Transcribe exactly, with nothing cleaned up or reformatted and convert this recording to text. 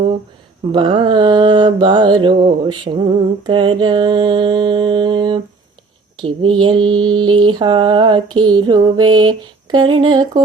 ಬಾ ಬಾರೋ ಶಂಕರ. ಕಿವಿಯಲ್ಲಿ ಹಾಕಿರುವೆ ಕರ್ಣ.